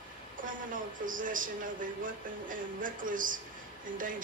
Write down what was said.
Criminal possession of a weapon and reckless endangerment.